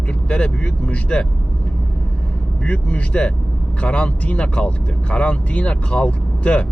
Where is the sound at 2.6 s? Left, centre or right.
Left.